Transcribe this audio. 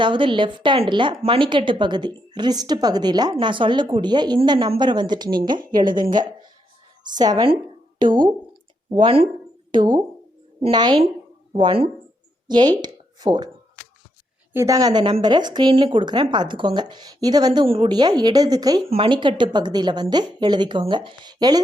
அதாவது left handle மணிக்கட்டு பகுதி, ரிஸ்ட் பகுதியில் நான் சொல்லக்கூடிய இந்த நம்பரை வந்துட்டு நீங்கள் எழுதுங்க. 72129184. இதாங்க அந்த நம்பரை ஸ்க்ரீன்லேயும் கொடுக்குறேன், பார்த்துக்கோங்க. இதை வந்து உங்களுடைய இடது கை மணிக்கட்டு பகுதியில் வந்து எழுதிக்கோங்க. எழுதி.